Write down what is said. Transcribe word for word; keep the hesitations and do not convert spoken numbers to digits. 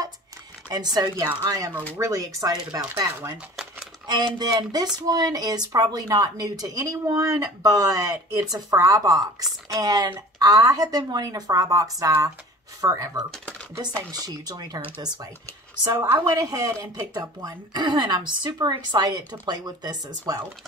And so, yeah, I am really excited about that one. And then this one is probably not new to anyone, but it's a Frybox. And I have been wanting a Frybox die forever. This thing's huge. Let me turn it this way. So I went ahead and picked up one, and I'm super excited to play with this as well.